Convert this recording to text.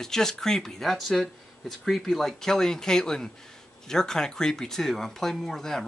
It's just creepy. That's it. It's creepy like Kelly and Caitlin. They're kind of creepy too. I'll play more of them.